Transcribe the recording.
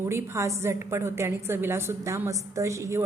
एवढी फास्ट झटपट होते आणि चवीला सुद्धा मस्त अशी ही.